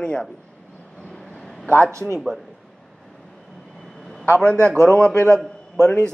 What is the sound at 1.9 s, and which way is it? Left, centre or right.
Speech, right.